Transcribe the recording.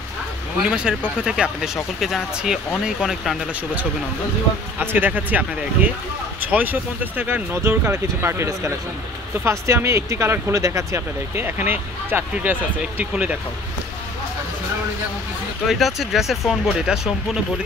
পূর্ণিমা শাড়ির পক্ষ থেকে আপনাদের সকলকে জানাচ্ছি অনেক অনেক প্রাণঢালা শুভেচ্ছা অভিনন্দন। আজকে দেখাচ্ছি আপনাদেরকে 650 টাকার নজর কাড়া কিছু party dress collection. তো ফার্স্টে আমি একটি কালার খুলে দেখাচ্ছি আপনাদেরকে। এখানে চারটি ড্রেস আছে, একটি খুলে দেখাও। তো এটা হচ্ছে ড্রেসের ফ্রন্ট বডিটা, সম্পূর্ণ বডি।